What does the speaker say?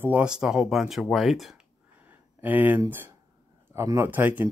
I've lost a whole bunch of weight and I'm not taking